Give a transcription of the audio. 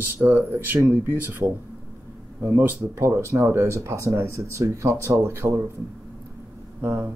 Extremely beautiful. Most of the products nowadays are patinated, so you can't tell the colour of them.